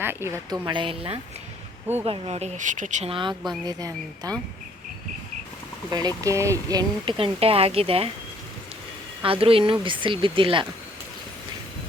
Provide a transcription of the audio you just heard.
ಇವತ್ತು ಮಳೆ ಇಲ್ಲ. ಹೂಗಳು ನೋಡಿ ಎಷ್ಟು ಚೆನ್ನಾಗಿ ಬಂದಿದೆ ಅಂತ. ಬೆಳಗ್ಗೆ 8 ಗಂಟೆ ಆಗಿದೆ, ಆದರೂ ಇನ್ನೂ ಬಿಸಿಲು ಬಿದ್ದಿಲ್ಲ.